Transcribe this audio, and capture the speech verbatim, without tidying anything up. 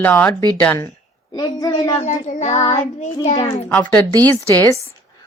Lord be done. Let the will of the Lord be done. After these days,